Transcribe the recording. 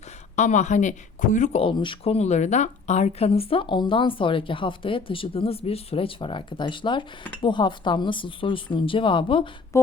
Ama hani kuyruk olmuş konuları da arkanızda ondan sonraki haftaya taşıdığınız bir süreç var arkadaşlar. Bu haftam nasıl sorusunun cevabı bu.